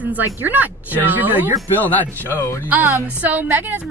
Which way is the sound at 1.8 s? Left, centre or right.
Left.